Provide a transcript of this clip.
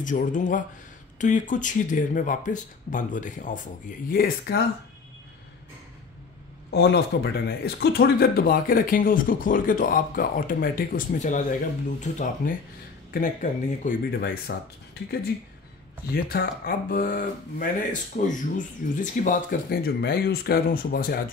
जोड़ दूंगा तो ये कुछ ही देर में वापस बंद, वो देखें ऑफ हो गई है। ये इसका ऑन ऑफ का बटन है, इसको थोड़ी देर दबा के रखेंगे, उसको खोल के, तो आपका ऑटोमेटिक उसमें चला जाएगा। ब्लूटूथ आपने कनेक्ट करनी है कोई भी डिवाइस साथ, ठीक है जी। ये था। अब मैंने इसको यूजेज की बात करते हैं जो मैं यूज़ कर रहा हूँ सुबह से आज।